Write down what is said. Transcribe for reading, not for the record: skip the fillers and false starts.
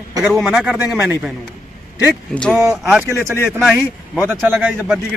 अगर वो मना कर देंगे मैं नहीं पहनूंगा, ठीक। तो आज के लिए चलिए इतना ही। बहुत अच्छा लगा ये बद्दी की।